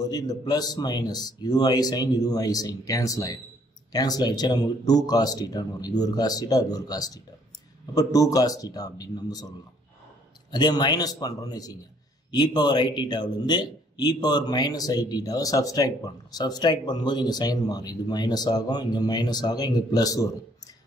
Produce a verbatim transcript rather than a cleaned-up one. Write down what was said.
இந்த plus minus இதுவும் ஐ sign இதுவும் ஐ சைன் கேன்சல் ஆகிடும். கேன்சல் ஆகிடுச்சா நமக்கு டூ காஸ் டீட்டான்னு வரும். இது ஒரு காஸ் டீட்டா, அது ஒரு காஸ் டீட்டா. அப்போ two cos theta அப்படின்னு நம்ம சொல்லலாம். அதே மைனஸ் பண்ணுறோம்னு வச்சுங்க, இ பவர் ஐ டீட்டாவிலேருந்து e power minus ஐ டீட்டாவை சப்ஸ்ட்ராக்ட் பண்ணுறோம். சப்ஸ்ட்ராக்ட் பண்ணும்போது இங்கே சைன் மாறும். இது மைனஸ் ஆகும், இங்கே மைனஸ் ஆகும், இங்கே ப்ளஸ் வரும்.